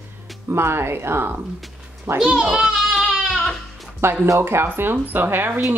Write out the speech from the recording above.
My like no calcium. So however you